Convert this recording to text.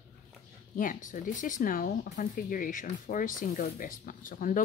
Yan. So, this is now a configuration for single breast pump. So, kung